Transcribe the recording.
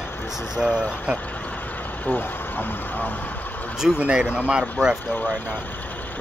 This is, ooh, I'm rejuvenating. I'm out of breath though right now.